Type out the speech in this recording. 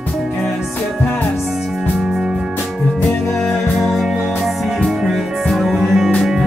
Guess your past, your innermost secrets I will.